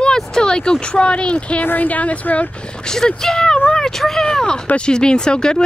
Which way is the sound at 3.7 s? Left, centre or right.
Centre.